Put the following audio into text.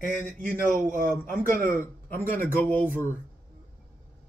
And you know, I'm gonna go over.